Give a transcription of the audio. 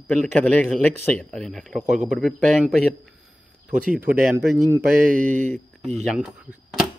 เป็นแค่แต่เหล็กเศษอันนี้นะ แล้วข้อยก็บ่ได้ไปแปลงไปเฮ็ดทั่วทีปทั่วแดน ไปยิงไปอิหยัง